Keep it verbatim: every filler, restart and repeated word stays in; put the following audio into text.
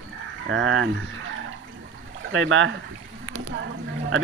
Yan. Okay ba?